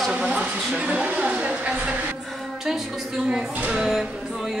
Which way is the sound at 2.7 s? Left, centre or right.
Centre.